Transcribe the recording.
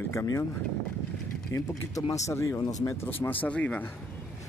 El camión. Y un poquito más arriba, unos metros más arriba,